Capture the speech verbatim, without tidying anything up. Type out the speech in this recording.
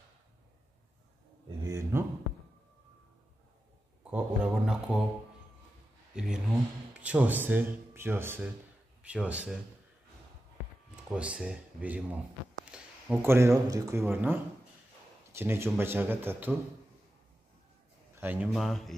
Ibintu ko urabona ko ibintu byose byose byose rwose birimo. Nk'uko rero uri kubibona, iki ni icyumba cya gatatu. Hanyuma.